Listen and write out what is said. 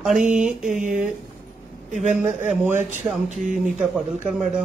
आणि even MOH आमची Nita Padalkar madam.